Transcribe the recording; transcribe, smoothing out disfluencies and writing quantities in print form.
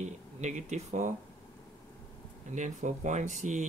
negative 4, and then for point C,